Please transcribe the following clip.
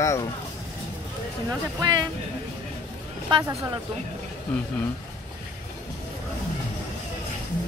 Si no se puede, pasa solo tú.